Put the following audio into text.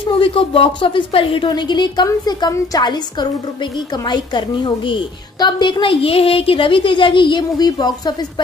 इस मूवी को box office पर हिट होने के लिए कम से कम 40 करोड़ रुपए की कमाई करनी होगी। तो अब देखना ये है कि रवि तेजा की ये movie box office पर